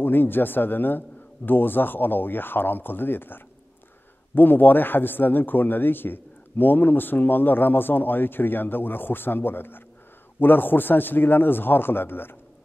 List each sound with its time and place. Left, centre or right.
0.0 s a man's voice: left